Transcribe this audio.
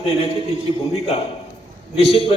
देण्याची त्यांची भूमिका निश्चितपणे.